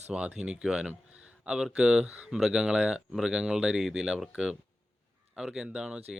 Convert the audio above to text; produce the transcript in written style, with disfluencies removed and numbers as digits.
സ്വാധീനിക്കുവാനും അവർക്ക് മൃഗങ്ങളെ മൃഗങ്ങളുടെ രീതിയിലവർക്ക് അവർക്കെന്താണോ.